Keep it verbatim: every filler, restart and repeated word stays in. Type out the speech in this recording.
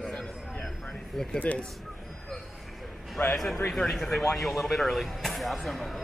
Look at this. Right, I said three thirty because they want you a little bit early. Yeah,